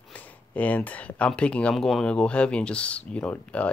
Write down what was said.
And I'm going to go heavy and just, you know,